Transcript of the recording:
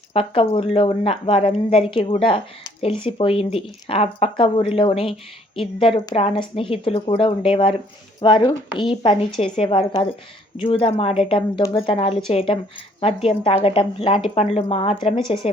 పక్క ఊరిలో ఉన్న వారందరికీ కూడా తెలిసిపోయింది. ఆ పక్క ఊరిలోనే ఇద్దరు ప్రాణ స్నేహితులు కూడా ఉండేవారు. వారు ఈ పని చేసేవారు కాదు. జూదం ఆడటం, దొంగతనాలు చేయటం, మద్యం తాగటం లాంటి పనులు మాత్రమే చేసేవారు.